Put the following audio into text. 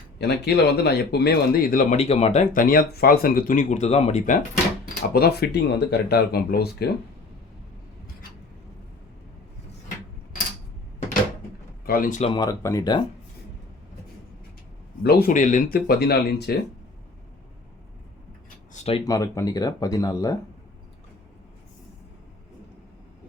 ஏன்னா கீழே வந்து நான் எப்பவுமே வந்து இதில் மடிக்க மாட்டேன், தனியாக ஃபால்சனுக்கு துணி கொடுத்து தான் மடிப்பேன். அப்போ தான் ஃபிட்டிங் வந்து கரெக்டாக இருக்கும் ப்ளவுஸ்க்கு. கால் இன்ச்சில் மார்க் பண்ணிட்டேன். ப்ளவுஸுடைய length 14 inch. Straight mark பண்ணிக்கிறேன் 14.